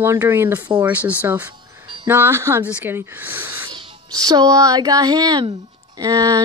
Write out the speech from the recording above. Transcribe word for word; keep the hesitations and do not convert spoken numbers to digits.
Wandering in the forest and stuff. No, I'm just kidding. So uh, I got him, and.